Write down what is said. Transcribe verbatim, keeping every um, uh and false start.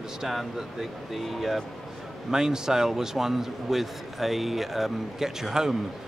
Understand that the, the uh, mainsail was one with a um, get you home.